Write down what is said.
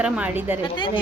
ಮಾಡಿದ್ದಾರೆ.